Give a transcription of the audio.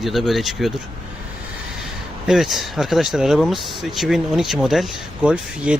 Videoda böyle çıkıyordur. Evet arkadaşlar, arabamız 2012 model Golf 7.